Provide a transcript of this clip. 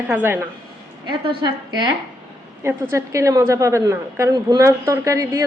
দেখা যায় না। এত স্বাদ কে? এত চাটকাইলে মজা পাবেন না, কারণ ভুনার তরকারি দিয়ে।